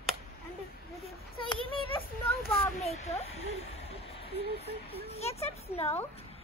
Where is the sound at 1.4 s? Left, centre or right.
Centre.